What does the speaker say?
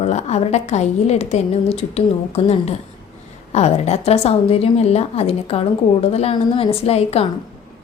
അവരുടെ കയ്യിലെടുത്ത് എന്നെ ഒന്ന് ചുറ്റും നോക്കുന്നുണ്ട്. അവരുടെ അത്ര സൗന്ദര്യമല്ല, അതിനേക്കാളും കൂടുതലാണെന്ന് മനസ്സിലായി കാണും.